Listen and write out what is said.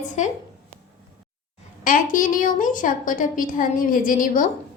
একই নিয়মে সবকটা পিঠা আমি ভেজে নিব।